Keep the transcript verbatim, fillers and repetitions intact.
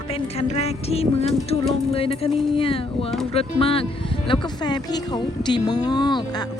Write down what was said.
เป็นคันแรกที่เมืองจูลงเลยนะคะเนี่ย ว้าวรสมาก แล้วกาแฟพี่เขาดีมากอะ